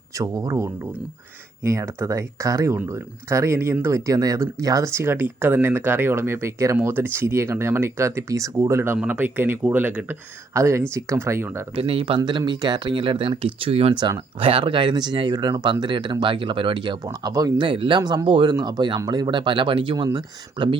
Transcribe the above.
ചോറ് കൊണ്ടുവന്നു. ഇനി അടുത്തതായി കറി കൊണ്ടുവരും. കറി എനിക്ക് എന്ത് പറ്റിയെന്ന് അത് യാദൃശ്ചികമായിട്ട് ഇക്ക തന്നെ ഇന്ന് കറി വിളമ്പിയപ്പോൾ ഇക്കയുടെ മുഖത്തൊരു ചിരിയൊക്കെ ഉണ്ട്. ഞാൻ പറഞ്ഞു ഇക്കത്തി പീസ് കൂടുതലിടാൻ പറഞ്ഞപ്പോൾ ഇക്ക ഇനി കൂടുതലൊക്കെ ഇട്ട് അത് കഴിഞ്ഞ് ചിക്കൻ ഫ്രൈ ഉണ്ടായിരുന്നു. പിന്നെ ഈ പന്തലും ഈ കാറ്ററിംഗ് എല്ലാം എടുത്ത് അങ്ങനെ കിച്ചു ഇവൻസ് ആണ്. വേറൊരു കാര്യം എന്ന് വെച്ച് കഴിഞ്ഞാൽ ഇവരുടെ പന്തൽ കെട്ടിനും ബാക്കിയുള്ള പരിപാടിക്കൊക്കെ പോകണം. അപ്പോൾ ഇന്ന് എല്ലാം സംഭവമായിരുന്നു. അപ്പോൾ നമ്മളിവിടെ പല പണിക്കും വന്ന് പ്ലംബിങ്.